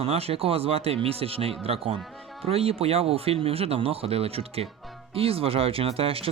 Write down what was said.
Якого звати Місячний Дракон. Про її появу у фільмі вже давно ходили чутки. І зважаючи на те, що